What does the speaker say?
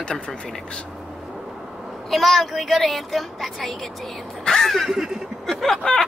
Anthem from Phoenix. Hey Mom, can we go to Anthem? That's how you get to Anthem.